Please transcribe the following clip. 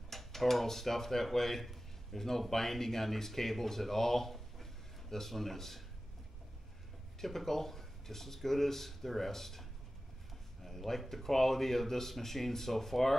Toro stuff that way. There's no binding on these cables at all. This one is typical, just as good as the rest. I like the quality of this machine so far.